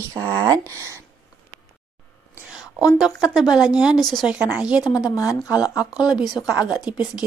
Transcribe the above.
Kan? Untuk ketebalannya disesuaikan aja teman-teman. Kalau aku lebih suka agak tipis.